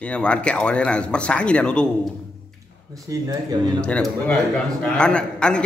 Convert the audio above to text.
Thế là ăn kẹo thế là mắt sáng như đèn ô tô. Xin đấy, kiểu như thế là ăn.